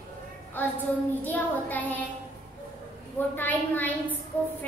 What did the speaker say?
और जो मीडिया होता है वो टायर्ड माइंड्स को।